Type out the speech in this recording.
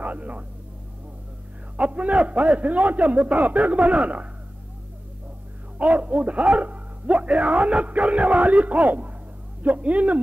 डालना, अपने फैसलों के मुताबिक बनाना, और उधर वो इआनत करने वाली कौम जो इन।